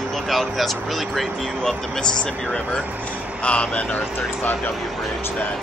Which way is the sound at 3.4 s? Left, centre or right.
Left.